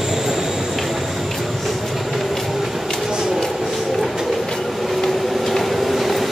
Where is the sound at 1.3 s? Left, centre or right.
Centre.